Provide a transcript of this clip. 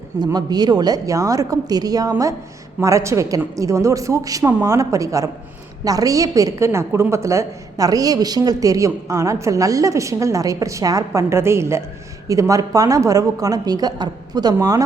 நம்ம பீரோவில் யாருக்கும் தெரியாமல் மறைச்சி வைக்கணும். இது வந்து ஒரு சூக்ஷ்மமான பரிகாரம். நிறைய பேருக்கு நான் குடும்பத்தில் நிறைய விஷயங்கள் தெரியும், ஆனால் சில நல்ல விஷயங்கள் நிறைய பேர் ஷேர் பண்ணுறதே இல்லை. இது மாதிரி பண வரவுக்கான மிக அற்புதமான.